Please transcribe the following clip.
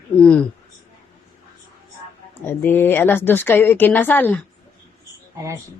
Adi, 2:00 kayo ikinasal. Alas.